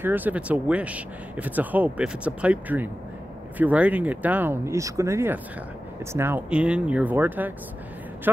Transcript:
Cares if it's a wish, if it's a hope, if it's a pipe dream. If you're writing it down, it's now in your vortex.